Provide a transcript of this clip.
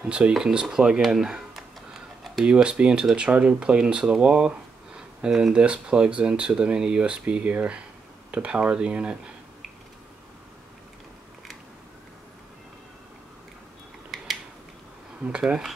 And so you can just plug in the USB into the charger, plug it into the wall, and then this plugs into the mini USB here to power the unit. Okay.